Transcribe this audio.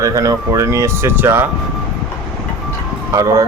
এখানেও করে নিয়ে এসছে চা। আর ওরা।